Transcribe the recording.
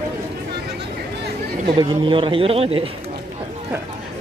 Ini babagi nyiur aja orang deh.